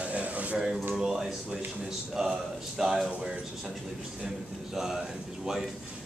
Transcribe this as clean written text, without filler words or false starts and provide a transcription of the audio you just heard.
A very rural isolationist style where it's essentially just him and his wife.